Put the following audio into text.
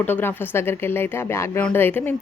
Photographers దగ్గరికి వెళ్ళి అయితే ఆ బ్యాక్గ్రౌండ్ అయితే మేము.